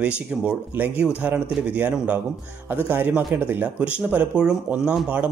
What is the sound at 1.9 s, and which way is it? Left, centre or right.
Speech, centre.